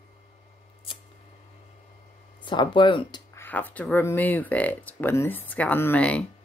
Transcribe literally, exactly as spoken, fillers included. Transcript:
So I won't have to remove it when they scan me.